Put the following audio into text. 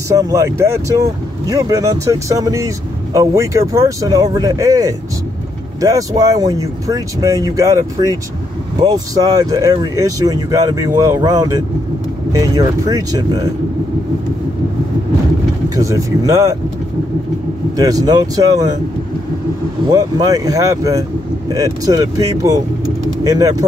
Something like that to him, you've been took some of these, a weaker person over the edge. That's why when you preach, man, you got to preach both sides of every issue, and you got to be well-rounded in your preaching, man. Because if you're not, there's no telling what might happen to the people in their